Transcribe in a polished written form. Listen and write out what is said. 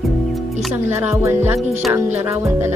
Isang larawan, laging siya ang larawan talaga.